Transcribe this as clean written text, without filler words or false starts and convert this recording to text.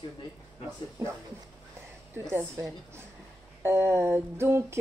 Dans cette période. Tout à fait. Donc,